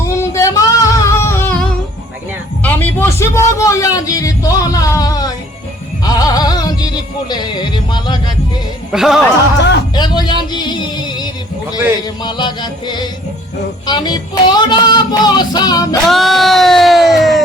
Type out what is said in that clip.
দে মা, আমি বসিব গো আঞ্জির তলায়, আঞ্জির ফুলের মালা গাছে, এগো আঞ্জির ফুলের মালা গাছে আমি পড়া বসামে।